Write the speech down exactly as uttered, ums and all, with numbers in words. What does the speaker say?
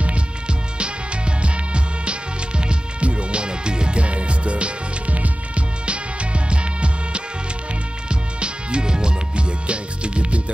You don't wanna be a gangster. You don't wanna be a gangster. You think that.